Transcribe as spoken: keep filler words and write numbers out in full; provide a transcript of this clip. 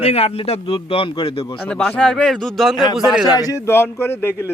আট লিটার দুধ দহন করে দেবো। মানে বাসায় আসবে, দুধ দহন করে বুঝে নিয়ে হ্যাঁ, বাসায় যাবে। এসে দহন করে দেখে।